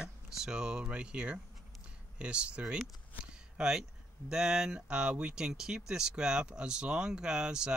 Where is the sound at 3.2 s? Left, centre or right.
Centre.